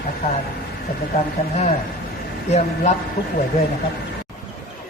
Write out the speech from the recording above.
อาคารศัลยกรรมชั้น 5 เตรียมรับผู้ป่วยด้วยนะครับ